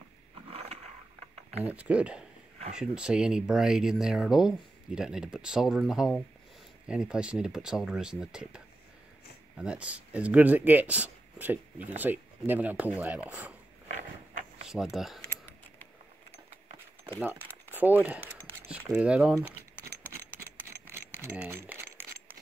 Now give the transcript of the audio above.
And it's good. You shouldn't see any braid in there at all. You don't need to put solder in the hole. The only place you need to put solder is in the tip. And that's as good as it gets. See, you can see, never going to pull that off. Slide the nut forward, screw that on, and